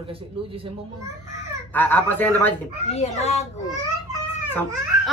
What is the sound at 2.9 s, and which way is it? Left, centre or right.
Speech, left.